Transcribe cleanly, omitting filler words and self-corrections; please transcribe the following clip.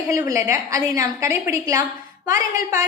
உள்ளன. அதை நாம் கடைபிடிக்கலாம். வாருங்கள்.